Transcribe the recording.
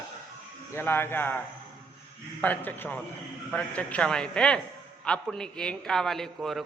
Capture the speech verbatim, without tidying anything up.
ఇలాగా ప్రత్యక్షం అవుతారు. ప్రత్యక్షమైతే అప్పుడు నీకేం కావాలి కోరు.